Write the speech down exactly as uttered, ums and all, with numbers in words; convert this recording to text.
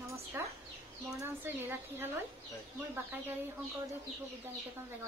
নমস্কাৰ, মোৰ নাম শ্ৰী নীলাক্ষী হালৈ। মই বাকাইগাড়ী শংকৰদেৱ শিশু বিদ্যা নিকেতন।